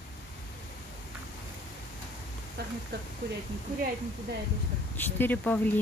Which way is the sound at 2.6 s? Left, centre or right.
Right.